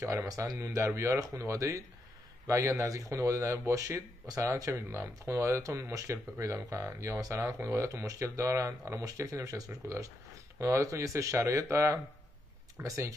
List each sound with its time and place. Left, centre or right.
0.0 s speech: right